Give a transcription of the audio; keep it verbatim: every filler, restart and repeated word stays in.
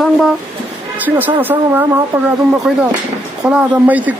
ꯑꯁꯥꯡꯕ ꯏꯁꯤꯡ ꯑꯁꯥꯡ ꯑꯁꯥꯡꯕ ꯃꯌꯥꯝ ꯍꯥꯞꯄꯒ ꯑꯗꯨꯝ ꯑꯩꯈꯣꯏꯅ ꯈꯣꯂꯥꯗ ꯃꯩ ꯇꯤꯛ।